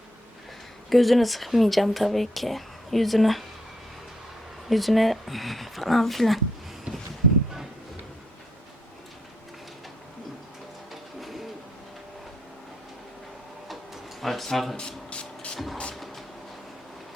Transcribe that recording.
Gözünü sıkmayacağım tabii ki. Yüzüne. Yüzüne falan filan. Bak sakın.